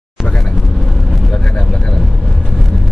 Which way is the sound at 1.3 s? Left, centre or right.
Centre.